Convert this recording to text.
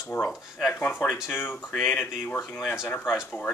World. Act 142 created the Working Lands Enterprise Board.